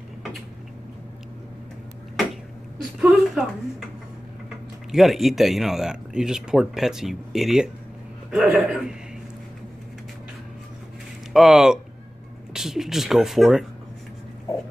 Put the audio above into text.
Just put some. You gotta eat that, you know that. You just poured Pepsi, you idiot. Oh, just go for it.